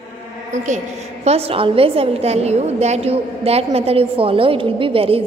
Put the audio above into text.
Okay, first always I will tell you that method you follow, it will be very